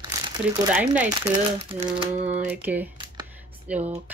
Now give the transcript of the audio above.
그리고 라임라이트 이렇게.